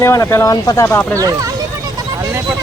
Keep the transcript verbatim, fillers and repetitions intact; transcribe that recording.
લેવાના પેલા આન પતા આપણે લઈએ.